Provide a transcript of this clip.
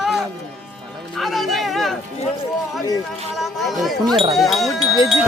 குனியறா.